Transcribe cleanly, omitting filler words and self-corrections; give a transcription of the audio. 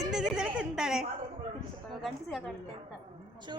ತಿಂದಿದ್ರೆ ತಿಂತಾಳೆ. ಗಂಟು ಸಿಗಾಕಡುತ್ತೆ ಅಂತ.